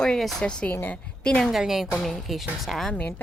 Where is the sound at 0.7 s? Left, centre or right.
Left.